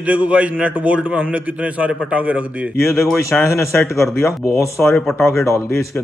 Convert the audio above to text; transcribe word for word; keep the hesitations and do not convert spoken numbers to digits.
देखो guys, nut bolt में हमने कितने सारे पटाखे रख दिए। ये देखो भाई, साइंस ने सेट कर दिया, बहुत सारे पटाखे डाल दिए इसके।